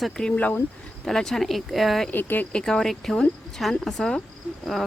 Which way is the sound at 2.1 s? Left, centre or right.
Left.